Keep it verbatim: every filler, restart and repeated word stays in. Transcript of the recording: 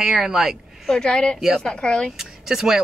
Hair and like blow dried it. Yep. It's not curly. Just went.